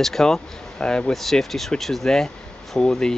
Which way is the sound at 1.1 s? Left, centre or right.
Centre.